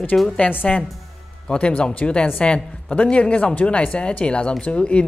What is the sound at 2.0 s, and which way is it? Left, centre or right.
Speech, left.